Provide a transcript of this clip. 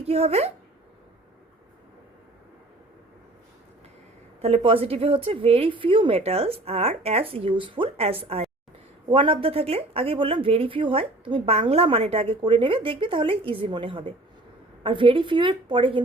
কি হবে? তাহলে পজিটিভে হচ্ছে very few metals are as useful as iron. One of the থাকলে আগেই বললাম ভেরি ফিউ হয়, তুমি বাংলা মানেটা আগে করে নেবে, দেখবে তাহলে ইজি মনে হবে। Are very few এর পরে কিন্তু।